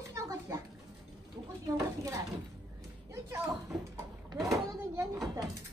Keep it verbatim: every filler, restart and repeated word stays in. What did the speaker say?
おかしい。おかしいおかしいけない。よいしょ。なるほどね、やにした。